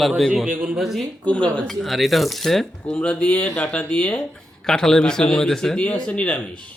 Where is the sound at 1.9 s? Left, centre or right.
Centre.